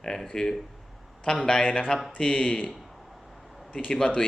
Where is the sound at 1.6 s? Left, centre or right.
Left.